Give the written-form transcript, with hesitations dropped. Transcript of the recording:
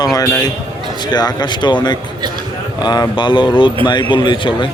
হয় নাই। আজকে আকাশটা অনেক ভালো, রোদ নাই বললেই চলে।